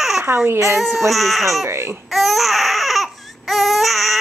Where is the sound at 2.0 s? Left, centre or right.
Centre.